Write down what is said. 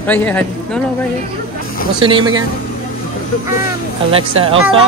Right here, honey. No, no, right here. What's her name again? Alexa Elfa?